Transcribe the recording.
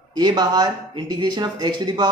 ए बाहर, integration of x to the power.